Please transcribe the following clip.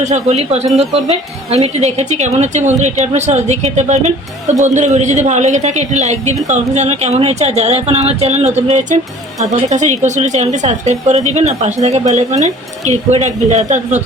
সকলেই পছন্দ করবে। আমি একটু দেখেছি কেমন হচ্ছে বন্ধুরা, এটা আপনার সস দিয়ে খেতে পারবেন। তো বন্ধুরা, ভিডিও যদি ভালো লেগে থাকে একটু লাইক দিবেন, কমেন্ট জানার কেমন হয়েছে। আর যারা এখন আমার চ্যানেল নতুন রয়েছেন, আপনাদের কাছে রিকোয়েস্ট হলো চ্যানেলটি সাবস্ক্রাইব করে দিবেন আর পাশে থাকা বেল আইকনে ক্লিক করে রাখবেন, যাতে।